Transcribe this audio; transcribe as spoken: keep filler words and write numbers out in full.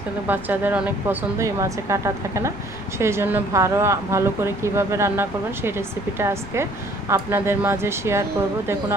কিন্তু বাচ্চাদের অনেক পছন্দ, এই মাছে কাটা থাকে না, সেই জন্য ভালো ভালো করে কিভাবে রান্না করবেন সেই রেসিপিটা আজকে আপনাদের মাঝে শেয়ার করব। দেখুন।